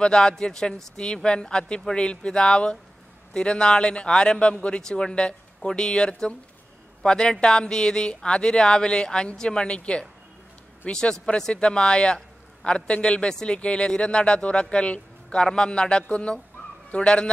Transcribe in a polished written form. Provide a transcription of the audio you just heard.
രൂപതാധ്യക്ഷൻ Stephen Athipozhiyil പിതാവ് തിരുനാളിന് ആരംഭം കുറിച്ചുകൊണ്ട് കൊടിയുയർത്തും. 18-ാം തീയതി അതിരാവിലെ 5 മണിക്ക് വിശ്വപ്രസിദ്ധമായ അർത്തുങ്കൽ ബസിലിക്കയിലെ തിരുനട തുറക്കൽ കർമ്മം നടക്കുന്നു. തുടർന്ന്